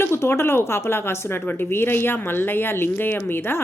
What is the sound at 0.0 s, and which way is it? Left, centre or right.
Speech, left.